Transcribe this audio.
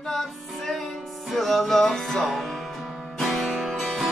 Not sing silly love song.